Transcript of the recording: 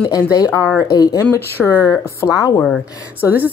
And they are a immature flower. So this is